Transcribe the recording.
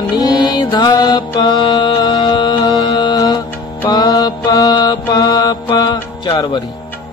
नी धा पा पा पा पा पा, चार बारी।